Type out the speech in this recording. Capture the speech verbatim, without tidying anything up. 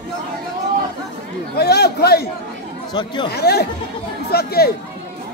खै खै सक्यो। अरे सके।